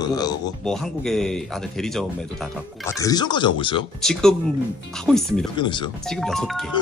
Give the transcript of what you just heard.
나가고. 뭐 한국의 안에 대리점에도 나갔고. 아, 대리점까지 하고 있어요? 지금 하고 있습니다. 몇 개나 있어요? 지금 6개.